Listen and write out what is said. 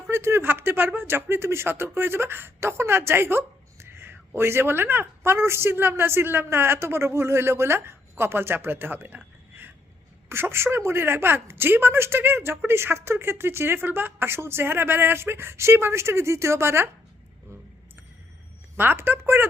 যখনই তুমি ভাবতে পারবা, যখনই তুমি সতর্ক হয়ে যাবা, তখন আর যাই হোক, ওই যে বলে না, মানুষ চিনলাম না চিনলাম না, এত বড় ভুল হইলো বলে কপাল চাপড়াতে হবে না। সবসময় মনে রাখবা, যে মানুষটাকে যখনই স্বার্থের ক্ষেত্রে চিনে ফেলবা, আসল চেহারা বেড়ায় আসবে, সেই মানুষটাকে দ্বিতীয়বার আর মাপ টাপ করে।